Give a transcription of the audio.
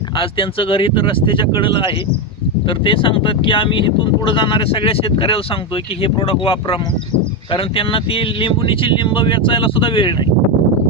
आज त्यांचं घर इथं रस्त्याच्या कडेला आहे, तर ते सांगतात की आम्ही इथून पुढे जाणाऱ्या सगळ्या शेतकऱ्याला सांगतोय की हे प्रोडक्ट वापरा म्हणून, कारण त्यांना ती लिंबुनीची लिंब वेचायला सुद्धा वेळ नाही.